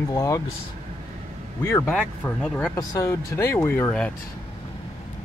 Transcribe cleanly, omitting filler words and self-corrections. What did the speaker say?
Vlogs. We are back for another episode. Today we are at